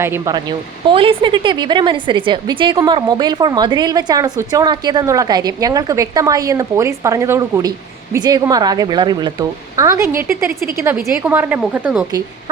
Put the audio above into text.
കാര്യം പറഞ്ഞു. പോലീസിന് കിട്ടിയ വിവരമനുസരിച്ച് വിജയകുമാർ മൊബൈൽ ഫോൺ മധുരയിൽ വെച്ചാണ് സ്വിച്ച് ഓൺ ആക്കിയതെന്നുള്ള കാര്യം ഞങ്ങൾക്ക് വ്യക്തമായി എന്ന് പോലീസ് പറഞ്ഞതോടുകൂടി വിജയകുമാർ ആകെ വിളറി വെളുത്തു. ആകെ ഞെട്ടിത്തെറിച്ചിരിക്കുന്ന വിജയകുമാറിന്റെ മുഖത്ത് നോക്കി.